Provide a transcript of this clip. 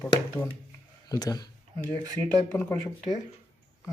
दोन. दोन. म्हणजे एक सी टाईप पण करू शकते.